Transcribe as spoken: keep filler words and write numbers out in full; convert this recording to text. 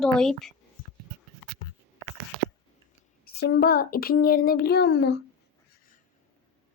O ip? Simba, ipin yerini biliyor musun?